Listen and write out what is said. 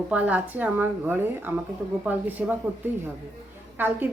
গোপাল আছে আমার ঘরে, আমাকে তো গোপালকে সেবা করতেই হবে। কালকে।